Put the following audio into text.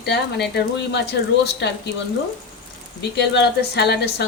এটা রুই মাছের রোস্ট আর কি বন্ধু, বিকেলবেলাতে স্যালাডের সঙ্গে।